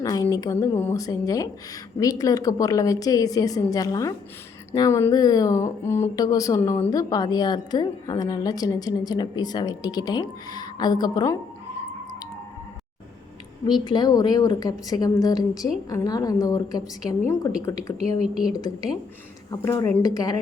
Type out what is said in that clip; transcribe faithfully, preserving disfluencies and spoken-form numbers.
நான் இன்றைக்கி வந்து மோமோஸ் செஞ்சேன். வீட்டில் இருக்க பொருளை வச்சு ஈஸியாக செஞ்சிடலாம். நான் வந்து முட்டைகோஸ் ஒன்று வந்து பாதியாக அறுத்து அதை நல்லா சின்ன சின்ன சின்ன பீஸாக வெட்டிக்கிட்டேன். அதுக்கப்புறம் வீட்டில் ஒரே ஒரு கேப்சிகம் தான் இருந்துச்சு. அதனால் அந்த ஒரு கேப்சிகமையும் குட்டி குட்டி குட்டியாக வெட்டி எடுத்துக்கிட்டேன். அப்புறம் ரெண்டு கேரட்.